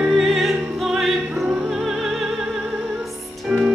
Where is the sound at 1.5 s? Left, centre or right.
Centre.